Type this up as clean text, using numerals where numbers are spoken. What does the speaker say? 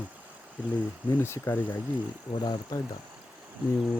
ಇಲ್ಲಿ ಮೀನು ಶಿಕಾರಿಗಾಗಿ ಓಡಾಡ್ತಾ ಇದ್ದಾವೆ. ನೀವು.